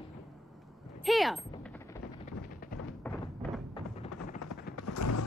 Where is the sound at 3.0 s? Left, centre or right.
Centre.